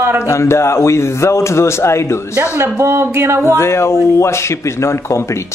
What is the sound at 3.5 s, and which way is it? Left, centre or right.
A man's voice, left.